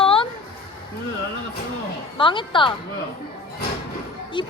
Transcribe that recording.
오늘 날라갔어. 망했다. 뭐야? 이.